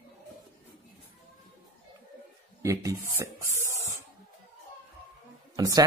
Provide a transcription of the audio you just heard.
Understand?